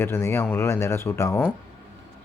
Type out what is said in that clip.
கேட்டிருந்தீங்க, அவங்களுக்குலாம் இந்த இடம் சூட் ஆகும்.